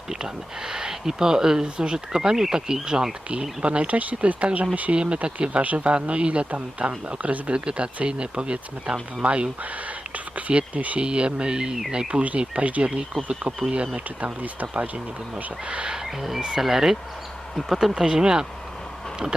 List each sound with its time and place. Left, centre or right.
0.1 s speech: centre
3.6 s speech: right
11.0 s speech: right
12.4 s speech: right
13.9 s speech: right
14.7 s speech: right
16.0 s speech: centre